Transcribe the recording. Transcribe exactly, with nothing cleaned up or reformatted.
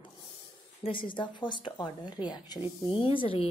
This is the first order reaction. It means rate.